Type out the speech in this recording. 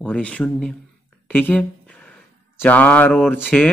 और ये 0। ठीक है, 4 और 6।